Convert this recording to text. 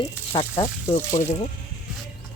সারটা প্রয়োগ করে দেবো।